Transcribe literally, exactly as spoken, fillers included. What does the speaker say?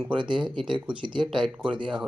করে দিয়ে ইটের কুচি দিয়ে টাইট করে দেওয়া হলো।